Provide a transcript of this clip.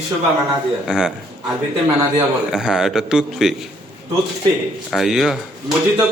বা মানা দিয়া। হ্যাঁ। আরবিতে মানা দিয়া বলে। হ্যাঁ, এটা টুথপিক। টুথপিক। আইয়ো। মুজিতো।